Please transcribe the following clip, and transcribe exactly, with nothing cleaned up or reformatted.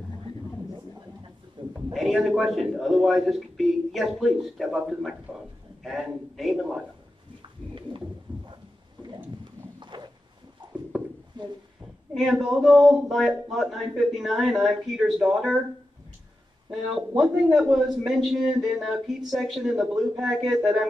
Any other questions? Otherwise, this could be, yes, please, step up to the microphone and name and lot number. Ann Vogel, lot lot nine fifty-nine, I'm Peter's daughter. Now, one thing that was mentioned in uh, Pete's section in the blue packet that I'm